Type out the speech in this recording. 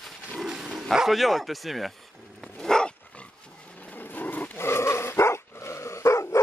А что делать-то с ними?